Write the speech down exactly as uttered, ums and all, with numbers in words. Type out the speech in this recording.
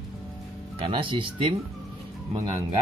Karena sistem menganggap